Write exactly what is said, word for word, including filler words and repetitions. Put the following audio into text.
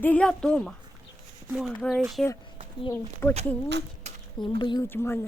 Для дома. Може, ще їм потяніть і б'ють мене.